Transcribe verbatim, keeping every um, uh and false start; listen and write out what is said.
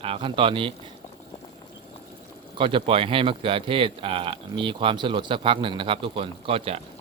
ขั้นตอนนี้ ก็จะปล่อยให้มะเขือเทศมีความสลดสักพักหนึ่งนะครับ ทุกคนก็จะ